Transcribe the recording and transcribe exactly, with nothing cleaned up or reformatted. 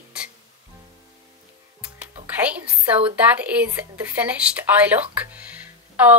Okay, so that is the finished eye look. All